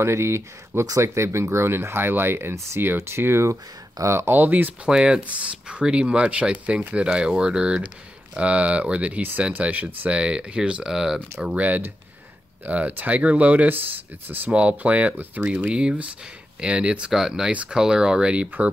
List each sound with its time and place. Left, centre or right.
0.0 s speech: right
4.3 s speech: right
4.8 s speech: centre
11.5 s speech: right
14.5 s speech: centre